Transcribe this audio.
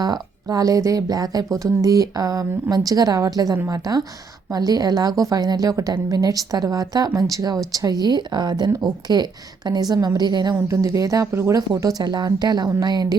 రాలేదే, బ్లాక్ అయిపోతుంది, మంచిగా రావట్లేదు అనమాట. మళ్ళీ ఎలాగో ఫైనల్లీ ఒక 10 మినిట్స్ తర్వాత మంచిగా వచ్చాయి. Then okay, కనీసం మెమరీకైనా ఉంటుంది. వేద అప్పుడు కూడా ఫొటోస్ ఎలా అంటే అలా ఉన్నాయండి.